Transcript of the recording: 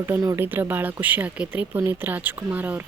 Photo ನೋಡಿದ್ರೆ ಬಹಳ ಖುಷಿ ಆಕೈತ್ರಿ ಪುನೀತ್ ರಾಜ್ಕುಮಾರ್ ಅವ್ರ.